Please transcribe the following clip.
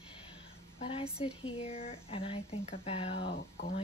But I sit here and I think about going.